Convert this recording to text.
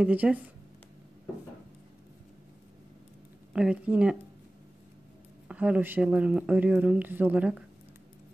Edeceğiz. Evet, yine haroşalarımı örüyorum düz olarak.